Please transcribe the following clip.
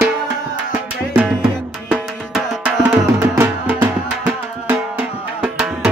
मेरी अक्खीं दा तारा।